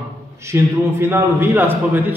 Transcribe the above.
Și într-un final vii l-a spovedit.